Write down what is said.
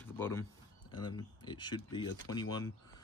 The bottom, and then it should be a 21.